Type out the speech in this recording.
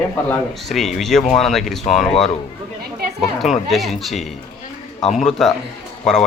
శ్రీ విజయభవానందగిరి స్వామి వారు భక్తులను ఉద్దేశించి అమృత.